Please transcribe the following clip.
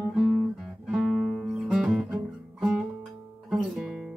(no speech)